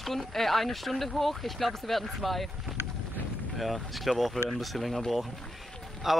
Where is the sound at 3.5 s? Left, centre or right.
Centre.